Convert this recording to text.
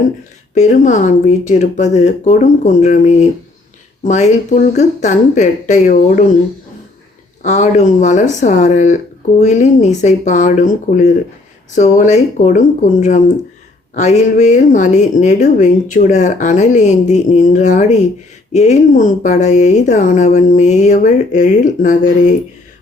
பெருமான் வீற்றிருப்பது கொடுங்குன்றமே. மயில் புல்கு தன் பெட்டையோடும் ஆடும் வளர்சாரல் குயிலின் இசை பாடும் குளிர் சோலை கொடுங்குன்றம். அயில்வேல் மலி நெடு வெஞ்சுடர் அனலேந்தி நின்றாடி எயில் முன்பட எய்தானவன் மேயவள் எழில் நகரே.